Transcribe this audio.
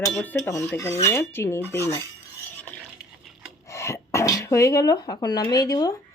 পড়ছে, তখন থেকে আমি আর চিনি দিই না। হয়ে গেল, এখন নামিয়ে দিব।